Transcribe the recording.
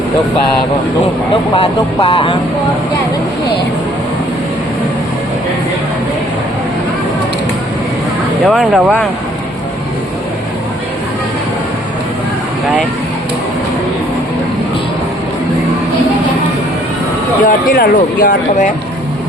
ตกปลาบ่ ตกปลา ตกปลา อ่ะ อย่ามันแห่ ระวัง ระวัง ไป หยอดติล่ะลูก หยอดเข้าไป